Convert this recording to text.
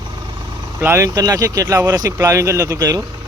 Ploughing કરી નાખી. કેટલા વર્ષથી પ્લાવિંગ જ નહોતું કર્યું.